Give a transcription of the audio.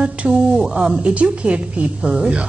To educate people.